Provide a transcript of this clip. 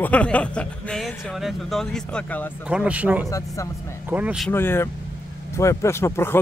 Nećemo, nećemo, isplakala sam. Konačno, sad se samo smejem. Konačno je tvoja pesma prohodila.